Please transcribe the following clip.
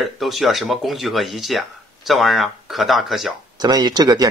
都需要什么工具和仪器啊？这玩意儿啊，可大可小。咱们以这个电。